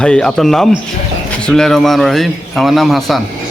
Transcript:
ভাই, আপনার নাম? বিসমিল্লাহির রহমানির রহিম। আমার নাম হাসান।